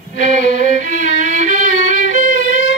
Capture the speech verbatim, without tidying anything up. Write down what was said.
(no speech)